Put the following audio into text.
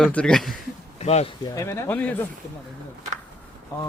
Turgay. Bak ya. Emine. O niye?